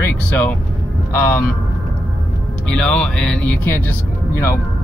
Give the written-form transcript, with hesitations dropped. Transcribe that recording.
So, you know, and you can't just, you know,